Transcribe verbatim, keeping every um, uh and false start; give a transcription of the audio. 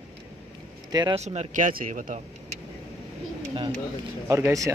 तेरह सौ में और क्या चाहिए बताओ। हाँ। और गाइस।